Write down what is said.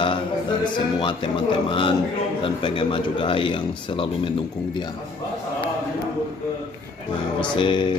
Dan semua teman-teman dan penggemar juga yang selalu mendukung dia. Você.